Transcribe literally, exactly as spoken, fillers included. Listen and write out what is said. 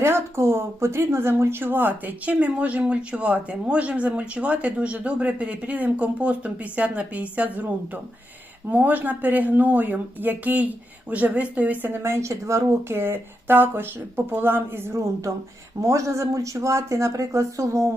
Грядку потрібно замульчувати. Чим ми можемо мульчувати? Можемо замульчувати дуже добре перепрілим компостом п'ятдесят на п'ятдесят з ґрунтом. Можна перегноєм, який вже вистоявся не менше два роки, також пополам із ґрунтом. Можна замульчувати, наприклад, соломою.